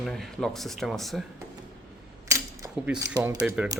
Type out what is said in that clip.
Lock system আছে, খুবই strong টাইপের একটা।